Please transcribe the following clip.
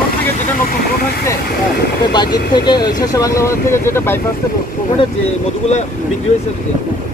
থেকে যেটা নতুন রোড হয়েছে, বাজির থেকে শেষে বাংলা বাজার থেকে যেটা বাইপাস থেকে ওখানে যে মধুগুলো বিক্রি হয়েছে।